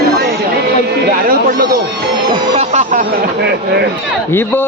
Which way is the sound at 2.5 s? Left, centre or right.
Right.